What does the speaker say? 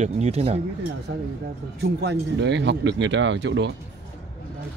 Được như thế nào? Như thế nào sao người ta chung quanh đấy, học được người ta ở chỗ đó.